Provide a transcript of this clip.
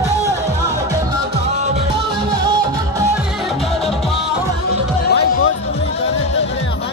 भाई भोजपुरी गाने तगड़े।